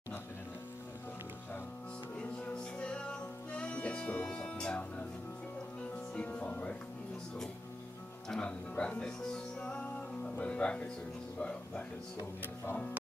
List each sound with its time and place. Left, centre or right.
2.8 s music: centre
6.1 s music: centre
8.3 s music: centre